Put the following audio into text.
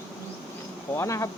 ขอนะครับ